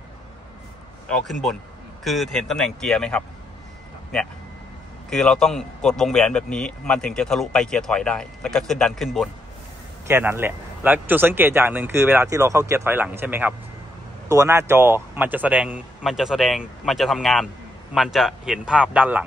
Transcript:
เอาขึ้นบน คือเห็นตำแหน่งเกียร์ไหมครับ เนี่ย คือเราต้องกดวงแหวนแบบนี้ มันถึงจะทะลุไปเกียร์ถอยได้ แล้วก็ขึ้นดันขึ้นบน แค่นั้นแหละ แล้วจุดสังเกตอย่างหนึ่งคือเวลาที่เราเข้าเกียร์ถอยหลังใช่ไหมครับ ตัวหน้าจอมันจะแสดง มันจะทำงาน มันจะเห็นภาพด้านหลัง